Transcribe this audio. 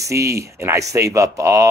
And I save up all